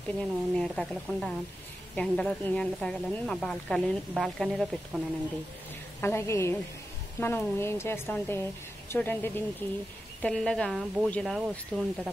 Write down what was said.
నేను నీడ తగలకుండా ఎండ తగలని మా బాల్కనీలో పెట్టుకున్నానండి. అలాగే మనం ఏం చేస్తామంటే చూడండి, దీనికి తెల్లగా బూజులాగా వస్తూ ఉంటుంది.